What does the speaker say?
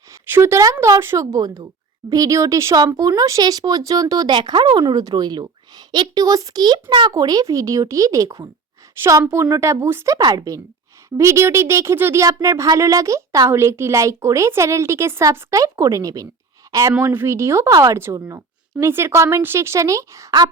সুতরাং দর্শক বন্ধু, ভিডিওটি সম্পূর্ণ শেষ পর্যন্ত দেখার অনুরোধ রইল। একটুও স্কিপ না করে ভিডিওটি দেখুন, সম্পূর্ণটা বুঝতে পারবেন। ভিডিওটি দেখে যদি আপনার ভালো লাগে তাহলে একটি লাইক করে চ্যানেলটিকে সাবস্ক্রাইব করে নেবেন এমন ভিডিও পাওয়ার জন্য। নিচের কমেন্ট সেকশানে।